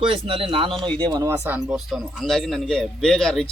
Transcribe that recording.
ವಯಸ್ಸಿನಲ್ಲಿ ನಾನು ಇದೇ ವನವಾಸ ಅನುಭವಿಸ್ತವನು. ಹಂಗಾಗಿ ನನಗೆ ಬೇಗ ರೀಚ್.